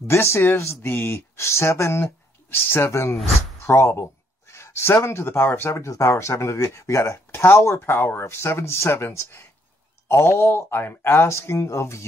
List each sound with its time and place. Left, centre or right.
0.0 s speech: left
2.9 s speech: left
5.7 s speech: left